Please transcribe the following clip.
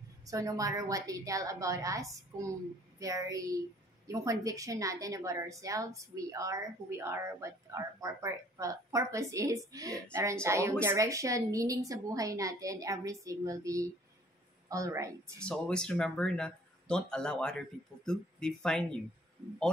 So no matter what they tell about us, kung very yung conviction natin about ourselves, we are who we are, what our purpose is, meron tayong direction, meaning sa buhay natin, everything will be all right. So always remember na don't allow other people to define you.